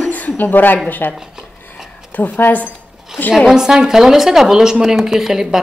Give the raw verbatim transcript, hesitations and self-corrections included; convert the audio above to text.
Муборак бошад. Тӯҳфа аз Ягон санг калон нест, дар болош монем, ки хеле.